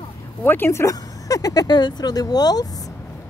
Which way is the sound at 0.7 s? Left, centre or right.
Left.